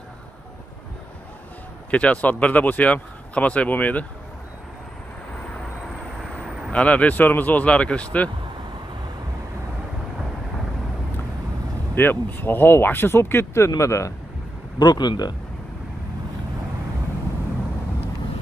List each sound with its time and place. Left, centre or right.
1.9 s speech: centre
6.2 s vehicle: centre
6.7 s speech: centre
11.9 s speech: left
13.7 s speech: left
14.8 s speech: left